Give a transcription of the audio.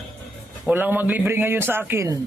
Walang maglibre ngayon sa akin.